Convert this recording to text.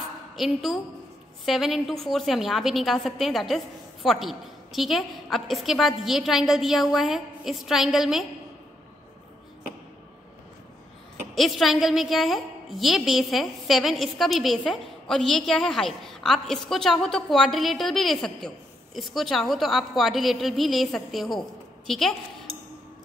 Into 7 into 4 से हम यहाँ भी निकाल सकते हैं, that is 14। ठीक है, अब इसके बाद ये ट्राइंगल दिया हुआ है, इस ट्राइंगल में क्या है, ये बेस है 7, इसका भी बेस है, और ये क्या है, हाइट। आप इसको चाहो तो क्वाड्रिलेटरल भी ले सकते हो, इसको चाहो तो आप क्वाड्रिलेटरल भी ले सकते हो, ठीक है।